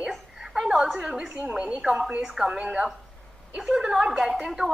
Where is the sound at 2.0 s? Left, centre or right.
Right.